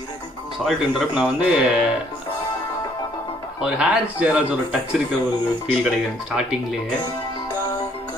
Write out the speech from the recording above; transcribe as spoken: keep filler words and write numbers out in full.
Sorry to interrupt, நான் வந்து ஒரு ஹாரிஸ் ஜெயராஜோட டச் இருக்கிற ஒரு ஃபீல் கிடைக்குது எனக்கு ஸ்டார்டிங்லேயே.